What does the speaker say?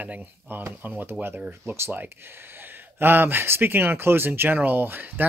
On what the weather looks like. Speaking on clothes in general, that